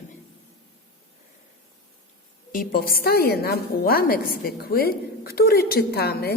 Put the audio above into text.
I powstaje nam ułamek zwykły, który czytamy.